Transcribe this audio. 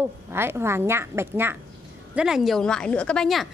Đấy, hoàng nhạn, bạch nhạn, rất là nhiều loại nữa các bác nhá.